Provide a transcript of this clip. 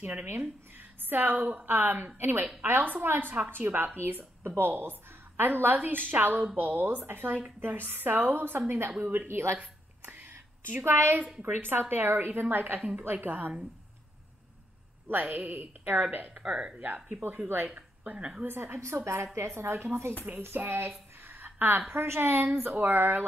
You know what I mean? So anyway, I also want to talk to you about the bowls. I love these shallow bowls. I feel like they're so something that we would eat. Like, do you guys, Greeks out there, or even like, I think like Arabic, or yeah, people who like, I don't know, who is that? I'm so bad at this. I know I come off as racist. Persians or